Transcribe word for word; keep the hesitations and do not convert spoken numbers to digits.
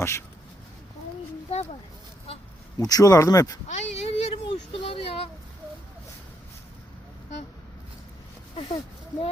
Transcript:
Elinde var. Uçuyorlar değil mi hep? Ay her yerime uçtular ya.